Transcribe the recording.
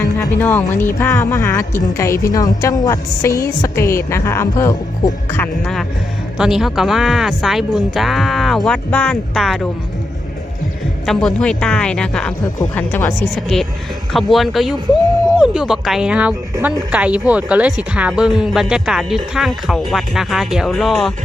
ค่ะพี่น้องมื้อนี้พามาหากินไก่พี่น้องจังหวัดศรีสะเกษนะคะอำเภอขุขันธ์นะคะ ตอนนี้เขาก็มาสายบุญจ้าวัดบ้านตาดม ตำบลห้วยใต้นะคะอำเภอขุขันธ์จังหวัดศรีสะเกษขบวนก็อยู่พูนอยู่บักไก่นะคะ มันไก่โพดก็เลยสิทาเบิงบรรยากาศอยู่ทางเขาวัดนะคะ เดี๋ยวรอ